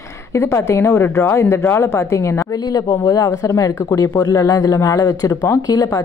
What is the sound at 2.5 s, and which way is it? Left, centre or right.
Speech, left.